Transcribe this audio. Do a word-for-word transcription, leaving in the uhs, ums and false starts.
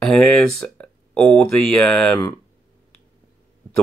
Here's all the um, the